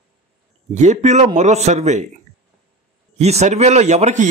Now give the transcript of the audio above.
ఏపీలో మరో సర్వే. ఈ సర్వేలో ఎవరికి